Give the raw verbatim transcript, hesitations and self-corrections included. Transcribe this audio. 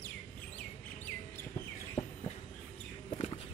(no speech)